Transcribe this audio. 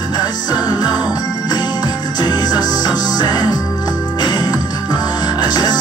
The nights are lonely, the days are so sad, and I just.